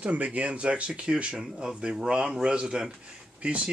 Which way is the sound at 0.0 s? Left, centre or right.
Right.